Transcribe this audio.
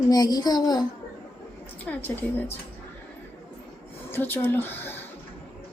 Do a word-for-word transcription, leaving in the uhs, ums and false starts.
Maggi খাবা? আচ্ছা ঠিক আছে, তো চলো।